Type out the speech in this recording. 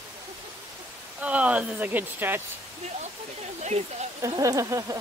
Oh, this is a good stretch. They all put their legs up.